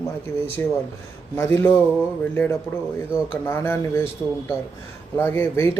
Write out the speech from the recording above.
మనకి వేసేవాళ్ళు. నదిలో వెళ్ళేటప్పుడు ఏదో ఒక నాణ్యాన్ని వేస్తూ ఉంటారు. అలాగే వెయిట్.